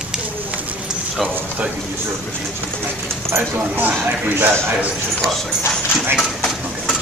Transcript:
So I thought you deserved it. I had gone home and I came back to Chicago. Thank you. Okay.